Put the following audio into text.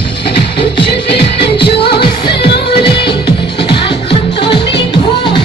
कुछ दिन जोश।